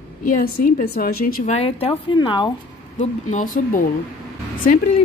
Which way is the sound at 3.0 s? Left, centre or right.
Left.